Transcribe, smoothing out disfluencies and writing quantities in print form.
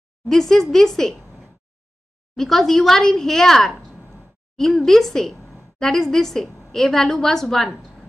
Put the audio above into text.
This is this A, because you are in here, in this A, that is this A, A value was 1.